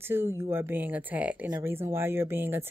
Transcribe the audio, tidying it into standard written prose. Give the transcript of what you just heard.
Two, you are being attacked. And the reason why you're being attacked.